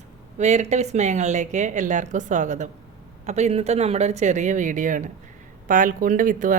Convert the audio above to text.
വേറിട്ട വിസ്മയങ്ങളിലേക്ക് എല്ലാവർക്കും സ്വാഗതം. അപ്പോൾ ഇന്നത്തെ നമ്മുടെ ഒരു ചെറിയ വീഡിയോ ആണ്. പാൽക്കൂണ്ട് വിത്ത്.